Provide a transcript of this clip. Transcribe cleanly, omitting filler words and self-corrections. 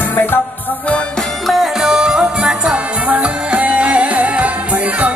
ไม่ต้องกังวลแม่น้องมาจ้องมาแล ไม่ต้อง